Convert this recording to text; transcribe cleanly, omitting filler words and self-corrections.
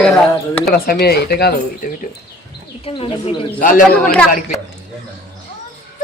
సమయం ఇట కాదు, ఇటు ఇటు. చాలే, కాడికి.